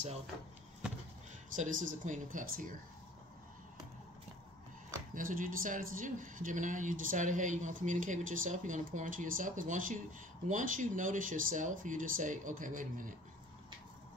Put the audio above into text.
Yourself. So this is the Queen of Cups here. That's what you decided to do, Gemini. You decided, hey, you're going to communicate with yourself. You're going to pour into yourself. Because once you notice yourself, you just say, okay, wait a minute.